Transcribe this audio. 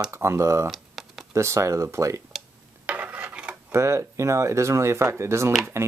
On this side of the plate. But, you know, it doesn't really affect it. It doesn't leave any